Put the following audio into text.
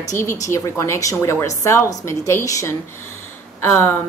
Creativity, reconnection with ourselves, meditation.